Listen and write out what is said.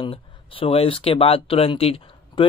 So guys उसके बाद तुरंत ही।